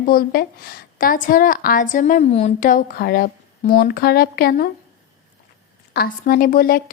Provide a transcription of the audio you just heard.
বলবে। তাছাড়া আজ আমার মনটাও খারাপ। মন খারাপ কেন? আসমানি বলে একটা।